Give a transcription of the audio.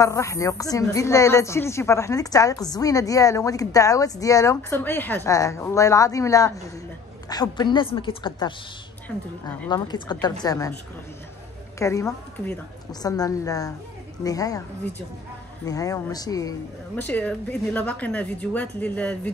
فرحني اقسم بالله الا هادشي اللي تيفرحني، ديك التعاليق الزوينة ديالهم وديك الدعوات ديالهم أكثر من اي حاجة. والله العظيم لا، الحمد لله. حب الناس ما كيتقدرش. الحمد لله. والله ما كيتقدر بثمن. شكرا لله. كريمة كبيده، وصلنا للنهاية الفيديو، نهاية وماشي ماشي بإذن الله باقينا فيديوهات اللي.